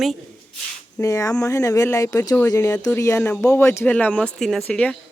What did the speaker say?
ને આમાં હે ને વેલા પર જોવો જણે તુરિયાના બહુ જ વેલા મસ્તીના સીડ્યા.